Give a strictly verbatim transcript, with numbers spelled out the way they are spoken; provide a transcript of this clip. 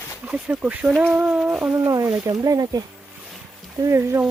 Cái số của số nó nó nói là chấm lên nó chị. Tôi rong.